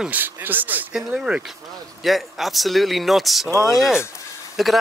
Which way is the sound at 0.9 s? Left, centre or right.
Centre.